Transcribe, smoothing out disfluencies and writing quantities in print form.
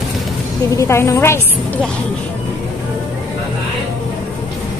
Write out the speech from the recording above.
Bibili tayo ng rice. Yay!